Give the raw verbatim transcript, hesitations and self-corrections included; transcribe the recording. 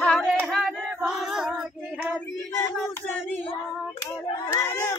हरे हरे बांसा की हरी रे मुसरिया, हरे हरे।